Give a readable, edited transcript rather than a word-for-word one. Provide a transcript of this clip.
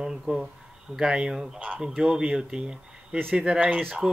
उनको गायों जो भी होती हैं। इसी तरह इसको।